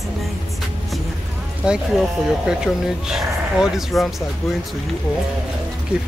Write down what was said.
Thank you all for your patronage. All these rams are going to you all. Keep.